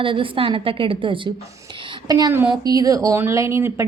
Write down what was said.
അതത് സ്ഥാനത്തൊക്കെ എടുത്ത് വെച്ചു. അപ്പം ഞാൻ നോക്കി ഇത് ഓൺലൈനിൽ നിന്ന് ഇപ്പം.